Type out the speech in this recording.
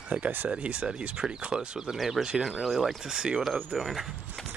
Like I said, he said he's pretty close with the neighbors. He didn't really like to see what I was doing.